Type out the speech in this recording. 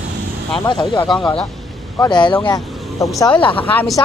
Nãy mới thử cho bà con rồi đó. Có đề luôn nha. Thùng sới là 26.